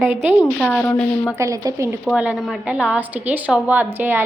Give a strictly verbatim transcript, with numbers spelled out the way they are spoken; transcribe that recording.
అయితే ఇంకా రెండు నిమ్మకాయలు అయితే పిండుకోవాలన్నమాట. లాస్ట్కి స్టవ్ ఆఫ్ చేయాలి.